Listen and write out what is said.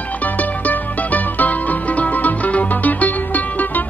(no speech)